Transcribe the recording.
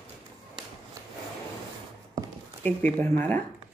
एक पेपर हमारा।